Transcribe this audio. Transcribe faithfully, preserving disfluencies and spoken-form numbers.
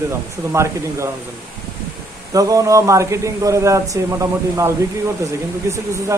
যাবো শুধু মার্কেটিং করানোর জন্য। তখন ও মার্কেটিং করে যাচ্ছে, মোটামুটি মাল বিক্রি করতেছে, কিন্তু কিছু কিছু।